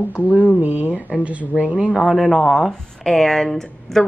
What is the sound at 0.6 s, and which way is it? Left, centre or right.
Speech, right.